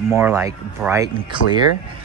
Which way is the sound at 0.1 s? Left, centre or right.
Centre.